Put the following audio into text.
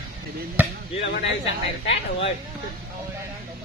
Vậy là bên đây xăng này khác rồi.